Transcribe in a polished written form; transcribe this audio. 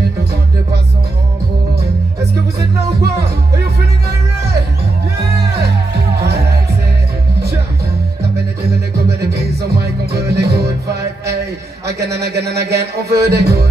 Nos ventes de poissons en pot. Est-ce que vous êtes là ou quoi? Are you feeling alright? Yeah! Alright, c'est tiens. Tabelle, tabelle, gobelle, au mic, on veut des good vibes, hey. Again and again and again, on veut des good.